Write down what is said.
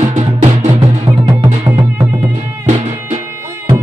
(no speech)